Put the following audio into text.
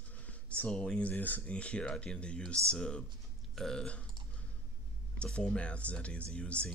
So in here, I didn't use the format that is using.